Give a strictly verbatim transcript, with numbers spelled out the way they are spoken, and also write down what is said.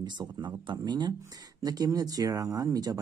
Misokna gita menga. Nakemna jerangan mija.